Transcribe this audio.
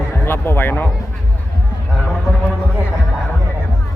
รับบ่ไหวเนาะ